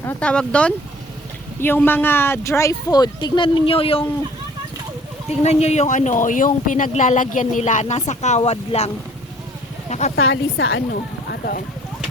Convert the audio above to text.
Ano tawag doon? Yung mga dry food. Tignan niyo yung ano, yung pinaglalagyan nila, nasa kawad lang. Nakatali sa ano, ato.